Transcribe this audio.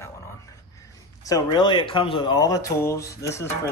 That one on. So really it comes with all the tools. This is for